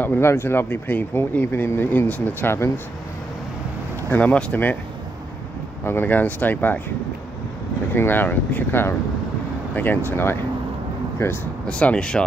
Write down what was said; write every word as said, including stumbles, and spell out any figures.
With loads of lovely people, even in the inns and the taverns. And I must admit, I'm gonna go and stay back to Killaren, Killaren again tonight, because the sun is shining.